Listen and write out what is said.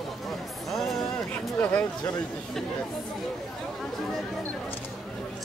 Ha, şimdi kadar dışarı yetişti.